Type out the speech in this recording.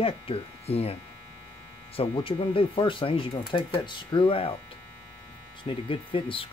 Injector in. So what you're going to do first thing is you're going to take that screw out. Just need a good fitting screw.